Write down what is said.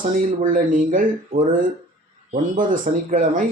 சனியில் உள்ள நீங்கள் ஒரு 9 சனிக்கிழமை.